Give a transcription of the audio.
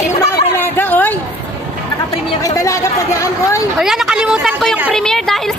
Yung mga dalaga, oy. Naka-premiere. Ay, dalaga pa diyan, oy. Wala, nakalimutan ko yung premiere dahil.